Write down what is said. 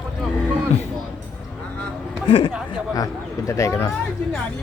อ่ะเป็นตาได้กันเนาะ